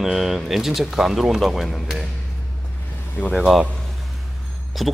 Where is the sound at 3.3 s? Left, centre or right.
Centre.